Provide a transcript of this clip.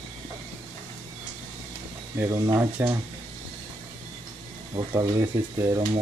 Era un hacha o tal vez era un.